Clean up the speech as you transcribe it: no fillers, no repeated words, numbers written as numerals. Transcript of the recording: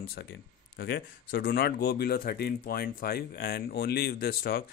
Once again. Okay, so do not go below 13.5, and only if the stock.